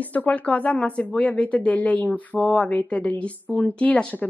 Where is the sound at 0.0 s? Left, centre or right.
Left.